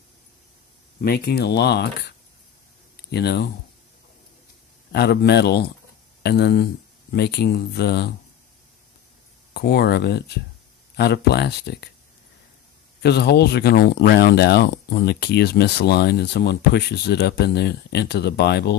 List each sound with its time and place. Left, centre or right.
1.0 s speech: left
4.9 s speech: left
9.5 s speech: left
13.0 s speech: left